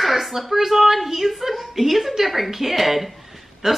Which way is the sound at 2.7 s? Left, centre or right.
Centre.